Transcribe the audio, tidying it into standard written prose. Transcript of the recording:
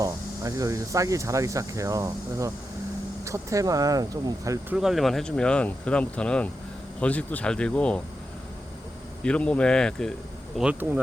아시죠? 이제 싹이 자라기 시작해요. 그래서 첫 해만 좀 풀 관리만 해주면 그 다음부터는 번식도 잘 되고, 이른 봄에 그 월동란.